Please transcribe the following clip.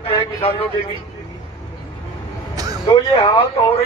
हैं किसानों के बीच। तो ये हालत हो रही।